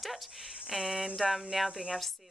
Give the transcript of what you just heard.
It, and now being able to see